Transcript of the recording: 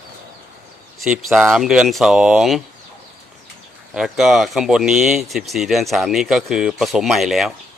13 เดือน 2 แล้วก็ข้างบนนี้ 14 เดือน 3 นี้ก็คือผสมใหม่แล้ว